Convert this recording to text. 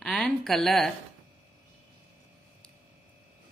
And color.